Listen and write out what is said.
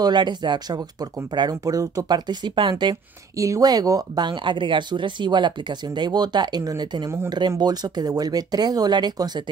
Dólares de Extrabucks por comprar un producto participante y luego van a agregar su recibo a la aplicación de Ibotta, en donde tenemos un reembolso que devuelve $3 con